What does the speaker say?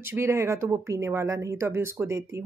कुछ भी रहेगा तो वो पीने वाला नहीं, तो अभी उसको देती हूँ।